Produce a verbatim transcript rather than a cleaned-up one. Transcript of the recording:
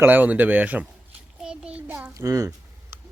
കളയാവോ നിന്റെ വേഷം? ഉം.